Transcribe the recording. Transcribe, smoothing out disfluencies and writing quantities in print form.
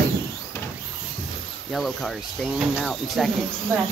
Yellow car staying out in second.